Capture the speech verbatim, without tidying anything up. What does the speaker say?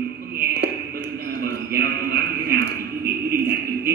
Có nghe bên bờ giao thông báo như thế nào thì quý vị cứ liên hệ trực tiếp.